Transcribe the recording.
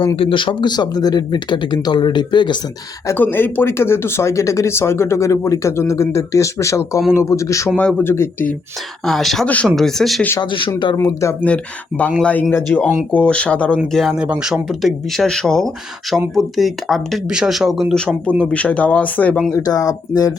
এবং কিন্তু সব কিছু আপনাদের এডমিট কার্ডে কিন্তু অলরেডি পেয়ে গেছেন। এখন এই পরীক্ষা যেহেতু 6 ক্যাটাগরি, 6 ক্যাটাগরি পরীক্ষার জন্য কিন্তু একটি স্পেশাল কমন উপযোগী, সময় উপযোগী একটি সাজেশন রয়েছে। সেই সাজেশনটার মধ্যে আপনার বাংলা, ইংরাজি, অঙ্ক, সাধারণ জ্ঞান এবং সাম্প্রতিক বিষয় সহ, সাম্প্রতিক আপডেট বিষয় সহ কিন্তু সম্পূর্ণ বিষয় দেওয়া আছে। এবং এটা আপনার